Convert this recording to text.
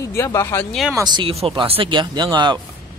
Dia bahannya masih full plastik ya, dia nggak.